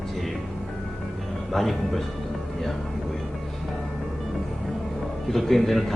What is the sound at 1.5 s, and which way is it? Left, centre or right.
Speech, centre.